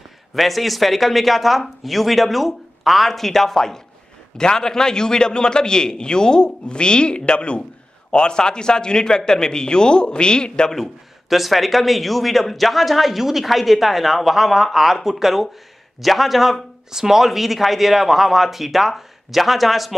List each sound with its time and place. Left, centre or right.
0.3 s a man's voice: centre; by 10.7 s left
11.2 s speech: centre